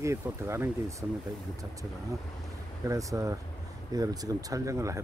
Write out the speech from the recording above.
이게 또 들어가는 게 있습니다. 이거 자체가. 그래서 이거를 지금 촬영을 해.